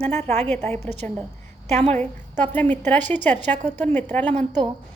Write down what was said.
राग येत आहे प्रचंड. त्यामुळे तो आपल्या मित्राशी चर्चा करतो आणि मित्राला म्हणतो.